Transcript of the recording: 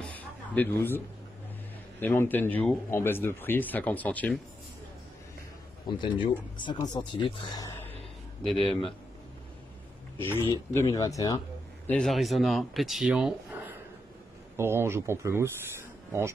B12. Les Mountain Dew en baisse de prix, 50 centimes. Mountain Dew, 50 centilitres. DDM juillet 2021. Les Arizona pétillants, orange ou pamplemousse. Orange.